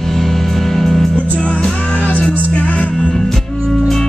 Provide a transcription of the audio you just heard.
With your eyes in the sky.